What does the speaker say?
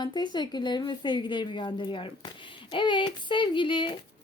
Teşekkürlerimi ve sevgilerimi gönderiyorum. Evet sevgili